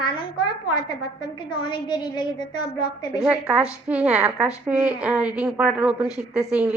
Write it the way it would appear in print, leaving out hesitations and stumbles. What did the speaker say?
বানান করে পড়াতে পারতাম, কিন্তু অনেক দেরি লেগে যেত ব্লকটা বেশি। কাশফি, হ্যাঁ, আর কাশফি রিডিং পড়াটা নতুন শিখতেছে।